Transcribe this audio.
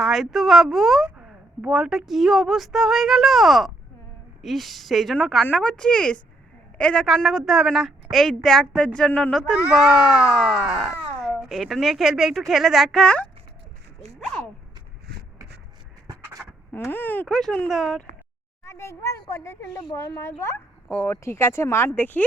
তাই তো বাবু, বলটা কি অবস্থা হয়ে গেল। ইস, সেই জন্য কান্না করছিস? এই দেখ, কান্না করতে হবে না। এই দেখ তোর জন্য নতুন বল, এটা নিয়ে খেলবে, একটু খেলে দেখা। দেখবে? খুব সুন্দর। দেখবে আমি কত সুন্দর বল মারবো। ও ঠিক আছে, মার দেখি।